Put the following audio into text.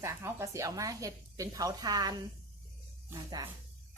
จ้ะเฮาก็สิเอามาเฮ็ดเป็นเผาถ่าน นะจ๊ะ